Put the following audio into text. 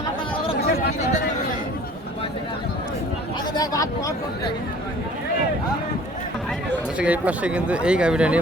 দর্শক, এই পাশে কিন্তু এই গাভিটা নিয়ে।